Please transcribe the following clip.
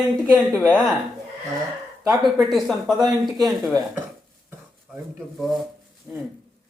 ఇంటికి అంటివే, కాపీ పెట్టిస్తాను పద ఇంటికి అంటివే. అంటే.